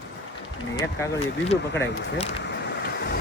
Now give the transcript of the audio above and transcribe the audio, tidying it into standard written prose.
અને એક કાગળિયું બીજું પકડાયું છે.